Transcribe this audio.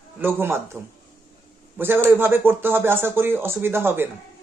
লঘু মাধ্যম। বোঝা গেল? এইভাবে করতে হবে, আশা করি অসুবিধা হবে না।